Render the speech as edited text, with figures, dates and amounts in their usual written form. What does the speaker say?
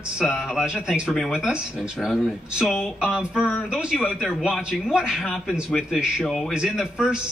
Elijah, thanks for being with us. Thanks for having me. So, for those of you out there watching, what happens with this show is in the first